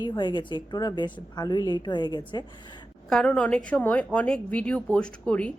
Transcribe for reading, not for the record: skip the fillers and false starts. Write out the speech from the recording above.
হয়ে গেছে, একটু না বেশ ভালোই লেট হয়ে গেছে, কারণ অনেক সময় অনেক ভিডিও পোস্ট করি।